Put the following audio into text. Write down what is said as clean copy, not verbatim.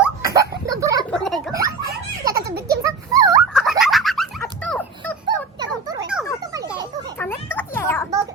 너 뭐야, 뭐냐 이거? 약간 좀 느낌상? 아, 또, 또, 또. 야, 너 또로 해. 또, 또 빨리 해. 또 해. 저는 또지예요. 너.